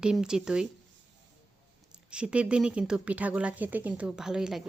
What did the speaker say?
ডিম চিতই। শীতের দিনে কিন্তু পিঠাগুলা খেতে কিন্তু ভালোই লাগে।